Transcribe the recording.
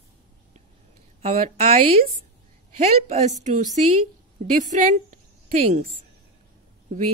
Our eyes help us to see different things. We